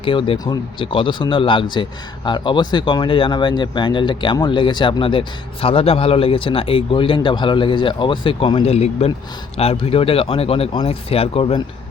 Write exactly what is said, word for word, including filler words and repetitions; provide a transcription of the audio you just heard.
কেউ দেখুন যে কত সুন্দর লাগছে। আর অবশ্যই কমেন্টে জানাবেন যে প্যান্ডেলটা কেমন লেগেছে আপনাদের, সাদাটা ভালো লেগেছে না এই গোল্ডেনটা ভালো লেগেছে, অবশ্যই কমেন্টে লিখবেন। আর ভিডিওটাকে অনেক অনেক অনেক শেয়ার করবেন।